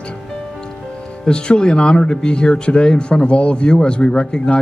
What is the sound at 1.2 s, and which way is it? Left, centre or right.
Speech, centre.